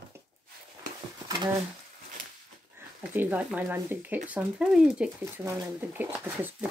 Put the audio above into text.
I do like my London kits. I'm very addicted to my London kits because the